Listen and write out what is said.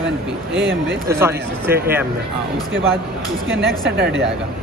P AM में, sorry से AM में। हाँ, उसके बाद उसके नेक्स्ट सैटरडे आएगा।